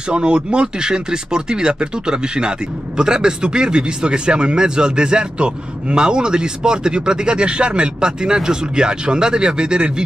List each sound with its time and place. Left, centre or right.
0.1 s speech: right